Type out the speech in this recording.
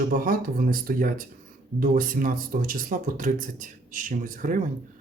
Багато, вони стоять до 17 числа по 30 з чимось гривень.